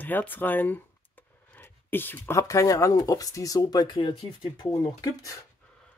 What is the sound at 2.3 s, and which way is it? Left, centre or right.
Speech, left.